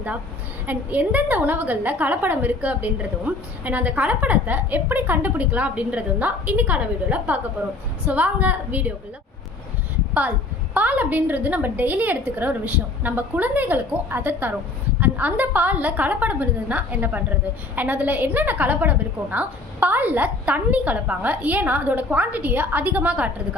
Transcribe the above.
And எந்தெந்த உணவுகளில் கலப்படம் இருக்குது அப்படின்றதும் அண்ட் அந்த கலப்படத்தை எப்படி கண்டுபிடிக்கலாம் அப்படின்றதும் தான் இன்னைக்கான வீடியோவில் பார்க்க போகிறோம். ஸோ வாங்க வீடியோக்குள்ள. பால் அப்படின்றது நம்ம டெய்லி எடுத்துக்கிற ஒரு விஷயம். நம்ம குழந்தைகளுக்கும் அதை தரும். அண்ட் அந்த பாலில் கலப்படம் இருந்ததுன்னா என்ன பண்ணுறது? அண்ட் அதில் என்னென்ன கலப்படம் இருக்கும்னா, பாலில் தண்ணி கலப்பாங்க. ஏன்னா அதோட குவான்டிட்டியை அதிகமாக காட்டுறதுக்காக.